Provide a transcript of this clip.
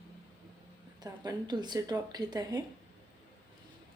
आता आपण तुलसी ड्रॉप घेत आहे.